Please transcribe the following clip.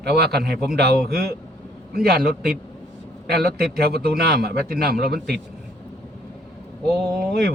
แต่ว่าคันให้ผมเดาคือ มันย่านรถติด ย่านรถติดแถวประตูน้ำอ่ะแพลทินัมแล้วมันติด โอ้ย